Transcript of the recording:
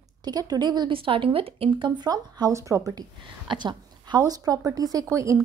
ठीक है, today will be starting with income from house property. अच्छा, हाउस प्रॉपर्टी से कोई।